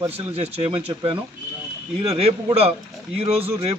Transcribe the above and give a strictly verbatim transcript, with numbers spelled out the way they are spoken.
పరిశీలన చేసి చేయమని చెప్పాను. ఈ రేపు కూడా ఈరోజు రేపు.